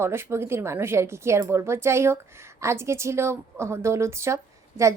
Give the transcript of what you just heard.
অলস প্রকৃতির মানুষ আর কি, কী আর বলবো। যাই হোক, আজকে ছিল দোল উৎসব, যার।